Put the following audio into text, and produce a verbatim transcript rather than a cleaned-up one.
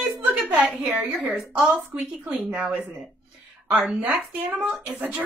Look at that hair. Your hair is all squeaky clean now, isn't it? Our next animal is a giraffe.